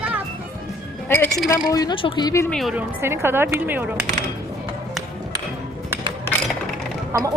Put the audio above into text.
Evet, çünkü ben bu oyunu çok iyi bilmiyorum. Senin kadar bilmiyorum. Ama